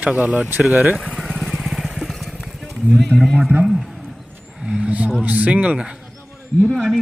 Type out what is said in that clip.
காலில் அடிச்சிருக்காரு. ஒரு தடுமாற்றம். ஸோ ஒரு சிங்கிள்ங்க. இரு அணி.